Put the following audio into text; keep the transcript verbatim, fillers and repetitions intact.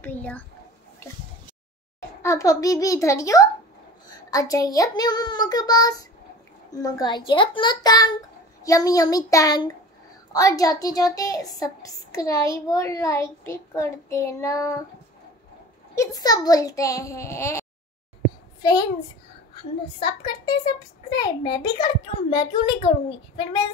P लिया। आप अभी भी इधर ही हो? आ जाइए अपनी मम्मा के पास, मंगाइए अपना Tang, yummy yummy Tang. और जाते जाते सब्सक्राइब और लाइक भी कर देना। ये सब बोलते हैं फ्रेंड्स, हम सब करते हैं सब्सक्राइब, मैं भी करती हूँ, मैं क्यों नहीं करूँगी? फिर मैं।